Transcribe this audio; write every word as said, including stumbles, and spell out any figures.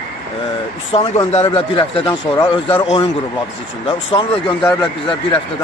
E, ustanı göndəriblər bir həftədən sonra, özləri oyun qurublar biz üçün də. Ustanı da göndəriblər bizlər bir həftədən.